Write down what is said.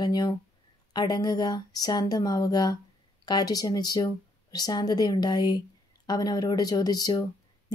പറഞ്ഞു, അടങ്ങുക, ശാന്തമാവുക. കാറ്റ് ശമിച്ചു, പ്രശാന്തതയുണ്ടായി. അവൻ അവരോട് ചോദിച്ചു,